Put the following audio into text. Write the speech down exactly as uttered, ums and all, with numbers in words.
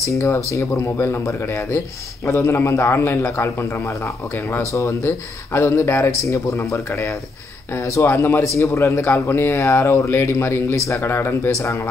சிங்க Singapore mobile number கிடையாது. அது வந்து நம்ம அந்த ஆன்லைனில் கால் பண்ணுற மாதிரி தான், ஓகேங்களா? ஸோ வந்து அது வந்து direct Singapore number கிடையாது. ஸோ அந்த மாதிரி சிங்கப்பூர்லேருந்து கால் பண்ணி யாரோ ஒரு லேடி மாதிரி இங்கிலீஷில் கடை கடைன்னு பேசுகிறாங்களாம்.